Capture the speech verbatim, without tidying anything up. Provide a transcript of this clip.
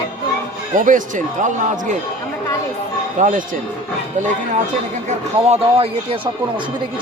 কবে এসছেন? কাল না আজকে? আমরা কাল এসেছি। কাল এসছেন। তাহলে এখানে আছেন, এখানকার খাওয়া দাওয়া ইয়ে টিয়ে সব কোনো অসুবিধা কিছু?